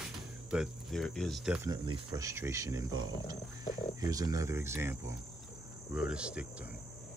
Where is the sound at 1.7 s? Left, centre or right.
Centre.